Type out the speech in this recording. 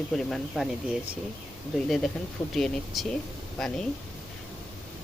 পরিমাণ পানি দিয়েছি। দুই দেখেন ফুটিয়ে নিচ্ছি পানি।